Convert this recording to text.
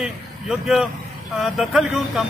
योग्य दखल घेऊन काम.